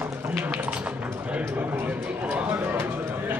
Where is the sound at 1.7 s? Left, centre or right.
Right.